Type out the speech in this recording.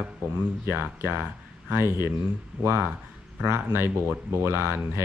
ผมอยากจะให้เห็นว่าพระในโบสถ์โบราณแห่ง